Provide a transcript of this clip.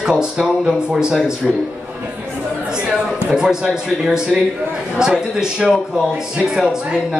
Called Stoned on 42nd Street. Like 42nd Street, New York City. So I did this show called Ziegfeld's Midnight.